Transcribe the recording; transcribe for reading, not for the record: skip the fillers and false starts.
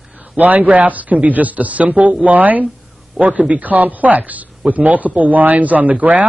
Line graphs can be just a simple line or can be complex with multiple lines on the graph.